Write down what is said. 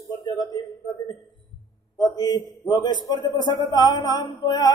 जगतीं प्रति भोगैश्वर्यप्रसक्तानां त्वया।